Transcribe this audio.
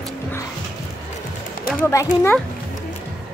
I go back in there?